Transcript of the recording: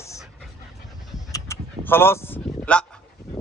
خلاص لا.